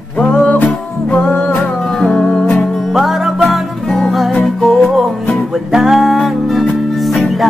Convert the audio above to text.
Wow, wow. Para bang ang buhay ko'y walang sigla.